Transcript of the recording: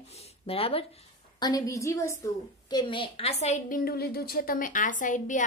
બરાબર? અને બીજી વસ્તુ કે મેં આ સાઈડ બિંદુ લીધું છે, તમે આ સાઈડ બી.